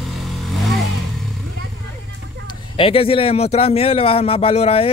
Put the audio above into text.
Es que si le demostras miedo, le vas a dar más valor a él.